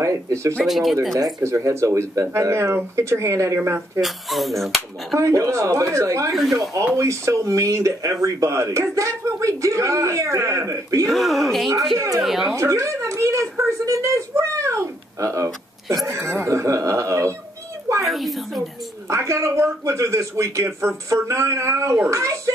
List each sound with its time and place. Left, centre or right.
0.0 s speech: right
0.7 s speech: centre
1.4 s speech: right
4.0 s speech: centre
5.2 s speech: right
6.3 s speech: centre
7.0 s speech: right
11.1 s speech: centre
12.5 s a sound: right
16.1 s speech: right
18.0 s speech: centre
19.0 s speech: right